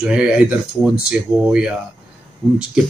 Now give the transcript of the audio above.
जो है इधर फोन से हो या उनके।